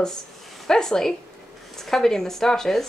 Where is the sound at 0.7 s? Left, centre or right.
Centre.